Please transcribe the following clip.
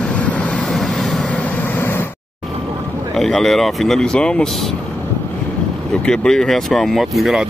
Aí, galera, ó, finalizamos. Eu quebrei o resto com a moto niveladora.